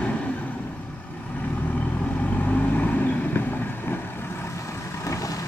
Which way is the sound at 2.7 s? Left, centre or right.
Left.